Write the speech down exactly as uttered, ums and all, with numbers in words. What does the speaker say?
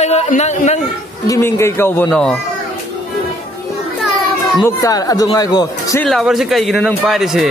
ꯅꯪ ꯅꯪꯒꯤ ꯃꯤꯡ ꯀꯩ ꯀꯧꯕꯅꯣ? ꯃꯨꯛꯇꯥꯔ। ꯑꯗꯨ ꯉꯥꯏꯈꯣ, ꯁꯤ ꯂꯕꯔꯁꯤ ꯀꯩꯒꯤꯅꯣ ꯅꯪ ꯄꯥꯏꯔꯤꯁꯦ?